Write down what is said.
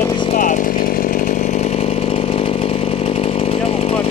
Soddisfatto. Vediamo qua.